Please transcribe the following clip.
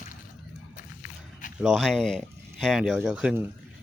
รอให้แห้งเดี๋ยวจะขึ้น